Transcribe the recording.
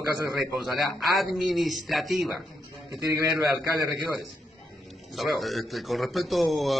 Caso de responsabilidad administrativa que tiene que ver los alcaldes regidores. Hasta luego. Con respecto.